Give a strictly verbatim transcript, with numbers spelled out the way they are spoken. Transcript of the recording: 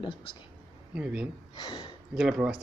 Los busqué. Muy bien. ¿Ya la probaste?